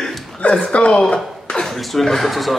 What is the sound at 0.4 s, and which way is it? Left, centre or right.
Speech, left.